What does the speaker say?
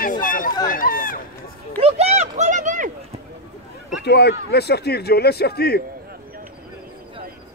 Lucas, prends la balle. Pour toi, laisse sortir, Joe, laisse sortir.